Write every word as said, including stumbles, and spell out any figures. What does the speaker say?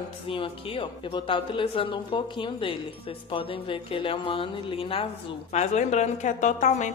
Aqui, ó, eu vou estar utilizando um pouquinho dele. Vocês podem ver que ele é uma anilina azul. Mas lembrando que é totalmente